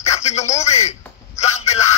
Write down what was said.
Discussing the movie. Zombieland.